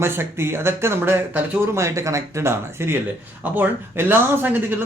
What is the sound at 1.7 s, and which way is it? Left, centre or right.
Speech, right.